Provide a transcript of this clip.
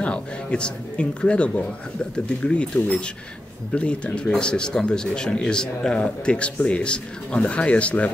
Now, it's incredible the degree to which blatant racist conversation takes place on the highest level.